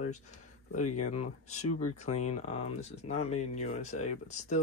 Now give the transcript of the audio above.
But again, super clean. This is not made in USA, but still.